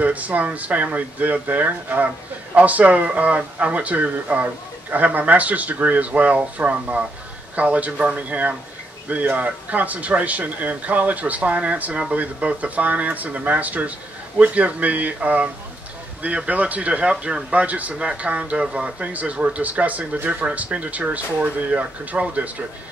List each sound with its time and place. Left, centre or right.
0.0 s speech: right